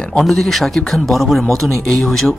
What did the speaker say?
অন্যদিকে শাকিব খান বরাবরের মতনই এই অভিযোগ